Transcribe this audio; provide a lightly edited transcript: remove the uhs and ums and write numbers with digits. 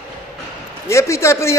Nepýtaj.